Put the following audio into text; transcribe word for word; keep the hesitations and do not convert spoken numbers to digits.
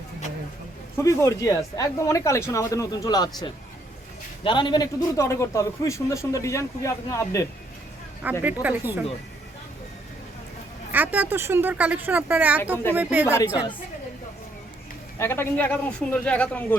খুবই গর্জিয়াস একদম। অনেক কালেকশন আমাদের নতুন চলে আসছে। যারা নেবেন একটু দ্রুত অর্ডার করতে হবে। খুবই সুন্দর সুন্দর ডিজাইন, খুবই update. Update collection. সুন্দর। এত এত সুন্দর কালেকশন আপনারা এত কমে একদম দেখেন, খুবই ভারী পেয়ে যাচ্ছেন। কাজ। একটা কিন্তু এক রকম সৌন্দর্য, এক রকম।